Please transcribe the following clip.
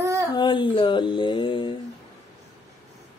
Olole.